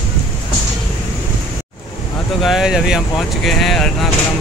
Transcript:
हाँ तो गाइस अभी हम पहुंच चुके हैं एर्नाकुलम।